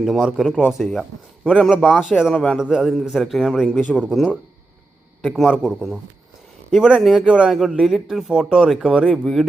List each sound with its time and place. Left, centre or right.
0.0 s speech: centre
2.3 s speech: centre
2.6 s speech: centre
5.3 s speech: centre
6.7 s speech: centre